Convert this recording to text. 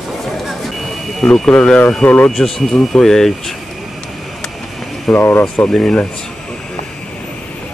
Lucrările arheologice sunt în toi aici, la ora asta dimineață.